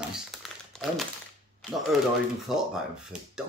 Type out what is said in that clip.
Nice. Not heard or even thought about him for